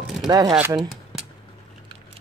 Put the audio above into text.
That happened.